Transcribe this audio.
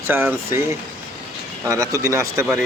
চা আনছি, আর এতদিন আসতে পারি।